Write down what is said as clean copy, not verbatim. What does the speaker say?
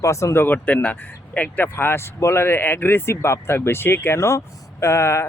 পছন্দ করতেন না। একটা ফাস্ট বোলারের অ্যাগ্রেসিভ ভাব থাকবে, সে কেন?